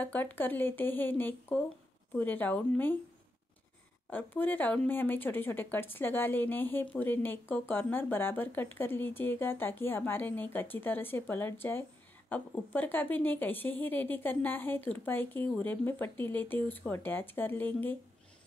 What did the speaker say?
Cut कर लेते हैं नेक को पूरे राउंड में, और पूरे राउंड में हमें छोटे छोटे कट्स लगा लेने हैं। पूरे नेक को कॉर्नर बराबर कट कर लीजिएगा ताकि हमारे नेक अच्छी तरह से पलट जाए। अब ऊपर का भी नेक ऐसे ही रेडी करना है। तुरपाई की उरेब में पट्टी लेते हुए उसको अटैच कर लेंगे।